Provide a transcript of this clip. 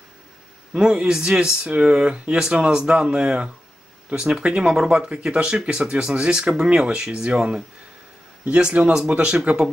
Ну и здесь, если у нас данные, то есть необходимо обрабатывать какие-то ошибки, соответственно, здесь как бы мелочи сделаны. Если у нас будет ошибка по